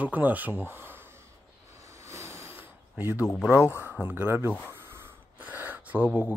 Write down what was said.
К нашему. Еду убрал, отграбил. Слава богу,